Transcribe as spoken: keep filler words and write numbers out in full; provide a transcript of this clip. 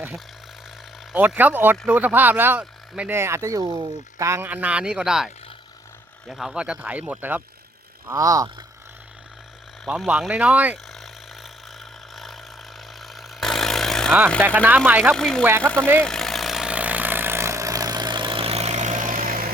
อดครับอดดูสภาพแล้ว ไม่แน่อาจจะอยู่กลางอนานี้ก็ได้ เดี๋ยวเขาก็จะไถหมดนะครับ อ๋อ ความหวังน้อยๆ อ่าแต่คณะใหม่ครับวิ่งแหวกครับตรงนี้